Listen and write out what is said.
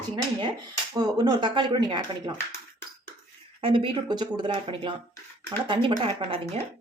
நீங்கள் இன்னொரு தக்காளி கூட நீங்கள் ஆட் பண்ணிக்கலாம். அதுமாதிரி பீட்ரூட் கொஞ்சம் கூடுதலாக ஆட் பண்ணிக்கலாம். ஆனால் தண்ணி மட்டும் ஆட் பண்ணாதீங்க.